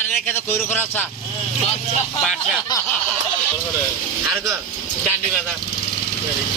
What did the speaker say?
রেখে তো কইরো করা বাদশা। আর ডান্ডি বাজার।